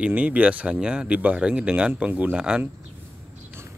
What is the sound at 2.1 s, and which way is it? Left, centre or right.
Speech, right.